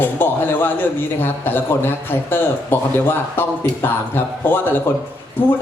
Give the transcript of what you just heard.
ผมบอกให้เลยว่าเรื่องนี้นะครับ แต่ละคนนะ character บอกคำเดียวว่าต้องติดตามครับ เพราะว่าแต่ละคนพูด